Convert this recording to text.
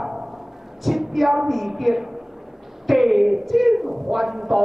7点2吉，地震翻动。